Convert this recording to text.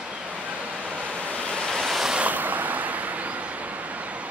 (no speech)